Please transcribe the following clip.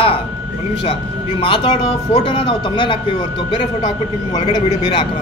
ಒಂದು ನಿಮಿಷ, ನೀವು ಮಾತಾಡೋ ಫೋಟೋನ ನಾವು ತಮ್ಮನೇಲಿ ಹಾಕ್ತೀವಿ ಹೊರತು ಬೇರೆ ಫೋಟೋ ಹಾಕ್ಬಿಟ್ಟು ನಿಮ್ಮ ಒಳಗಡೆ ವಿಡಿಯೋ ಬೇರೆ ಹಾಕಲ್ಲ.